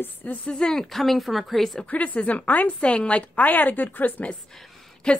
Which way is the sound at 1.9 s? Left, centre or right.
Left.